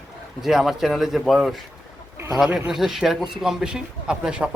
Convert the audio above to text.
যে আমার চ্যানেলের যে বয়স, তাহলে আমি আপনার সাথে শেয়ার করছি কম বেশি। আপনার সকল।